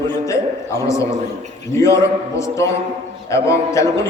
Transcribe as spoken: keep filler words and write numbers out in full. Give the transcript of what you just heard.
ক্যালিফোর্নিয়াতে আমরা চলে যাই। নিউ ইয়র্ক, বোস্টন এবং ক্যালিফোর্নিয়া।